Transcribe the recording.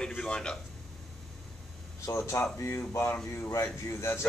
Need to be lined up. So the top view, bottom view, right view, that's